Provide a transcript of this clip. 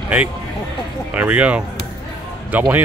Hey, there we go. Double hand.